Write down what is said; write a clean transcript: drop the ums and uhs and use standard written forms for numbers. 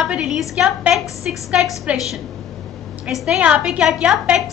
पे रिलीज किया PEX6 का एक्सप्रेशन। इसने यहाँ पे क्या किया, PEX